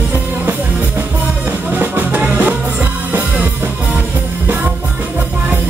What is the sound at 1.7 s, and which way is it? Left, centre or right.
Music, right.